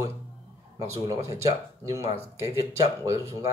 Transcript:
Mặc dù nó có thể chậm nhưng mà cái việc chậm của chúng ta.